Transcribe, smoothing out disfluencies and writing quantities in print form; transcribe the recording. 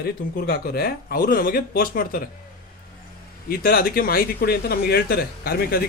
ತುಮಕೂರ್ಗೆ ಹಾಕೋರೆ, ಅವರು ನಮಗೆ ಪೋಸ್ಟ್ ಮಾಡ್ತಾರೆ ಈ ಥರ, ಅದಕ್ಕೆ ಮಾಹಿತಿ ಕೊಡಿ ಅಂತ ನಮಗೆ ಹೇಳ್ತಾರೆ ಕಾರ್ಮಿಕ.